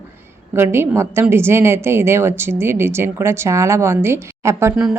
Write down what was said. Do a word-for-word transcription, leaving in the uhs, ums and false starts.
గొండి మొత్తం డిజైన్ అయితే ఇదే వచ్చింది. డిజైన్ కూడా చాలా బాగుంది. ఎప్పటి నుండో.